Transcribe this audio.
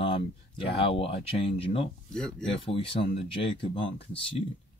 Yahweh, I change not. Yep. Therefore, you son of Jacob aren't consumed.